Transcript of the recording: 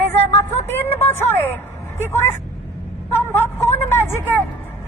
যায় মাত্র 3 বছরে। কি করে সম্ভব? কোন ম্যাজিকে?